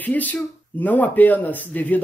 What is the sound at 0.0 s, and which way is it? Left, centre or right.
Speech, left.